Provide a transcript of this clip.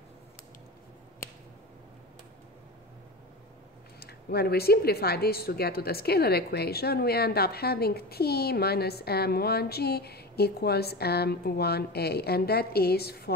When we simplify this to get to the scalar equation, we end up having T minus M1G equals M1A, and that is